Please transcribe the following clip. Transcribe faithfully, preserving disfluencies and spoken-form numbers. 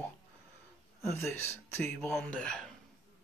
Of this T-Blonde.